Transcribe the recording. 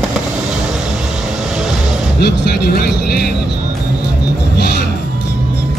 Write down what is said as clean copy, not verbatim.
Looks at the right lane. One.